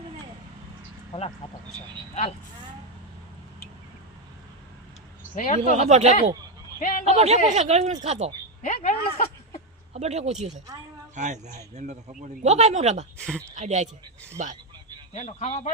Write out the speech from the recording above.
ભલા ખાતા હશે. હાલ. નહીં અડતો નથી, ખબર ઠેકો. હે? ખબર ઠેકો છે, ગળ્યું નથી ખાતો. હે, ગળ્યું નથી. ખબર ઠેકો થયું છે. ખાય જાય ભેંડો તો ખબર. ગોકાય મોઢામાં આડ્યા છે બાર. ભેંડો ખાવા પડે.